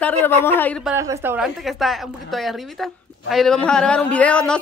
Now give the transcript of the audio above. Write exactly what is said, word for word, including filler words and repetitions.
Tarde vamos a ir para el restaurante que está un poquito ahí arribita. Ahí le vamos a grabar un video. No.